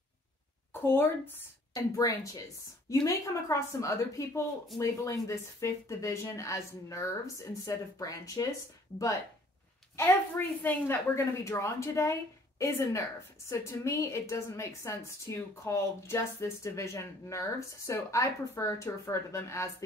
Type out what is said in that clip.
cords, and branches. You may come across some other people labeling this fifth division as nerves instead of branches, but everything that we're going to be drawing today is a nerve. So to me, it doesn't make sense to call just this division nerves, so I prefer to refer to them as the